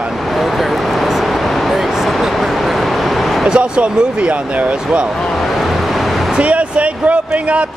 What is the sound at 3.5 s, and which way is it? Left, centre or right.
Speech, centre.